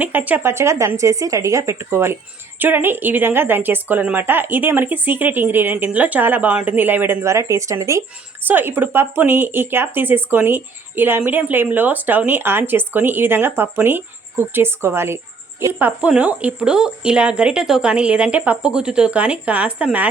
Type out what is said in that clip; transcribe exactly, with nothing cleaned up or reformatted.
కచ్చా పచ్చగా దంచేసి రెడీగా పెట్టుకోవాలి. చూడండి, ఈ విధంగా దంచేసుకోవాలన్నమాట. ఇదే మనకి సీక్రెట్ ఇంగ్రీడియంట్ ఇందులో, చాలా బాగుంటుంది ఇలా వేయడం ద్వారా టేస్ట్ అనేది. సో ఇప్పుడు పప్పుని ఈ క్యాప్ తీసేసుకొని ఇలా మీడియం ఫ్లేమ్లో స్టవ్ని ఆన్ చేసుకొని ఈ విధంగా పప్పుని కుక్ చేసుకోవాలి. ఈ పప్పును ఇప్పుడు ఇలా గరిటెతో కానీ లేదంటే పప్పు గుత్తితో కానీ కాస్త మ్యాష్.